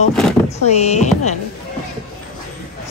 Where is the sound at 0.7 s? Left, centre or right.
Left.